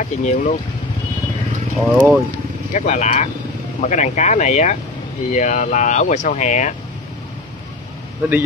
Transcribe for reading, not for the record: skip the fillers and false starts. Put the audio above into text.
Trời nhiều luôn. Ôi ôi, rất là lạ. Mà cái đàn cá này á thì là ở ngoài sau hè nó đi.